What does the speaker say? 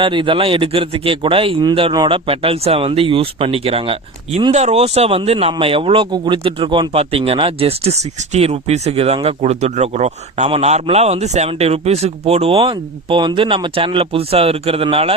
இதெல்லாம் எடுக்கிறதுக்கே கூட இந்த பெட்டல்ஸை வந்து யூஸ் பண்ணிக்கிறாங்க. இந்த ரோஸை வந்து நம்ம எவ்வளோக்கு கொடுத்துட்டு இருக்கோம்னு பார்த்தீங்கன்னா ஜஸ்ட் 60 ருபீஸுக்கு தாங்க கொடுத்துட்டு இருக்கிறோம். நம்ம நார்மலாக வந்து 70 ருபீஸுக்கு போடுவோம். இப்போ வந்து நம்ம சேனலில் புதுசாக இருக்கிறதுனால.